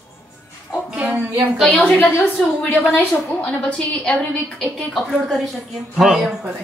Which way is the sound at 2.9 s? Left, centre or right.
Left.